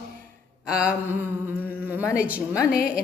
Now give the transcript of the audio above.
managing money.